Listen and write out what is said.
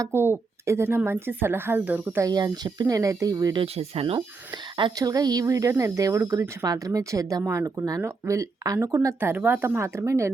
నాకు ఏదైనా మంచి సలహాలు దొరుకుతాయి అని చెప్పి నేనైతే ఈ వీడియో చేశాను. యాక్చువల్గా ఈ వీడియో నేను దేవుడి గురించి మాత్రమే చేద్దాము అనుకున్నాను. అనుకున్న తర్వాత మాత్రమే నేను.